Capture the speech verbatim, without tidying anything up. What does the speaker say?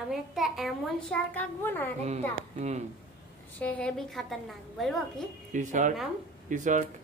আমি একটা এমন শার্ক আঁকবো না, আরেকটা হুম সে হেভি খাতারনাক। বলবো কি? কি শার্ক? নাম? কি শার্ক?